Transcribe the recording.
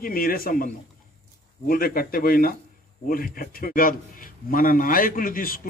మీరే సంబంధం. ఊళ్ళే కట్టెపోయినా ఊళ్ళే కట్టే కాదు, మన నాయకులు తీసుకు.